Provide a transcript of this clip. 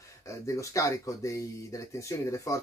dello scarico delle tensioni delle forze.